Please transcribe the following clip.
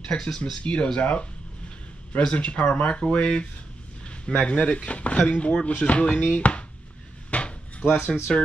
Texas mosquitoes out. Residential power microwave, magnetic cutting board, which is really neat. Glass insert.